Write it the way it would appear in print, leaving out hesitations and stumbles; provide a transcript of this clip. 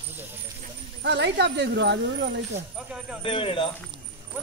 Light of చేయి గురు, అది ఊరు లైట్.